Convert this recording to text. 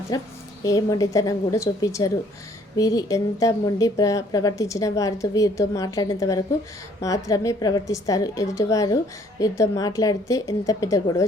ఏ మొండితనం కూడా చూపించరు. వీరు ఎంత మొండి ప్రవర్తించినా వారితో వీరితో మాట్లాడినంత వరకు మాత్రమే ప్రవర్తిస్తారు. ఎదుటివారు వీరితో మాట్లాడితే ఎంత పెద్ద గొడవ.